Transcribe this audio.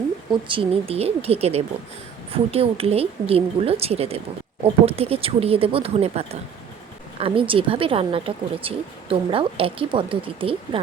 ও চিনি দিয়ে ঢেকে দেব। ফুটে উঠলেই ডিমগুলো ছেড়ে দেব। ওপর থেকে ছড়িয়ে দেব ধনেপাতা। আমি যেভাবে রান্নাটা করেছি তোমরাও একই পদ্ধতিতেই।